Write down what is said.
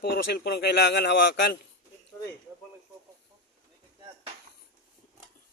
Puro cellphone ang kailangan hawakan. Siyempre, habang nagpapakpak. May kachat.